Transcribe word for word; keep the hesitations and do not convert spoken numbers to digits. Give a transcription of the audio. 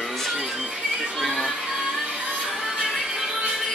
Excuse me.